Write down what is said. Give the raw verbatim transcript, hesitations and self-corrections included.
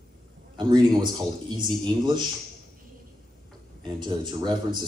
I'm reading what's called Easy English. And to, to reference